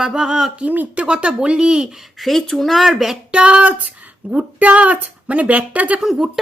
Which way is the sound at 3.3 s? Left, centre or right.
Right.